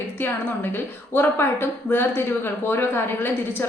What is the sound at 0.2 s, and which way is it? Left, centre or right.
A woman's voice, left.